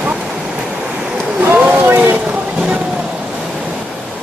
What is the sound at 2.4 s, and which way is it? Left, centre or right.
Vehicle, right.